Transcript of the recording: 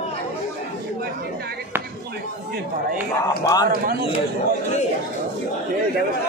বাবার।